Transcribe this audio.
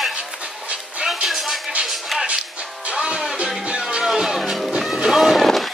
Nothing like it's a.